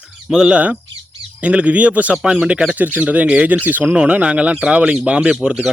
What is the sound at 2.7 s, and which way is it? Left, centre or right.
Speech, right.